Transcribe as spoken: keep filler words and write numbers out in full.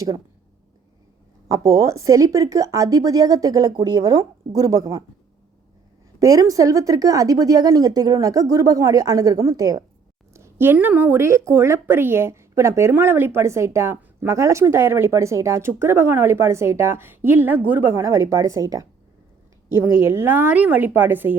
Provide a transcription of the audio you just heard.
அப்போது செழிப்பிற்கு அதிபதியாக திகழக்கூடியவரும் குரு பகவான். பெரும் செல்வத்திற்கு அதிபதியாக நீங்கள் திகழணுனாக்கா குரு பகவானுடைய அனுகிரகமும் தேவை. என்னம்மா ஒரே குழப்பறிய, இப்போ நான் பெருமாளை வழிபாடு செய்யட்டா, மகாலட்சுமி தாயார் வழிபாடு செய்யட்டா, சுக்கிர பகவானை வழிபாடு செய்யட்டா, இல்லை குரு பகவானை வழிபாடு செய்யட்டா? இவங்க எல்லாரையும் வழிபாடு செய்ய.